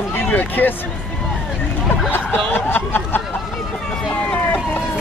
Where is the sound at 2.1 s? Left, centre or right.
Left.